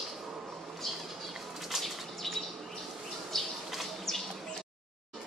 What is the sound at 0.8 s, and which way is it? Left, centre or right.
Bird flight, centre.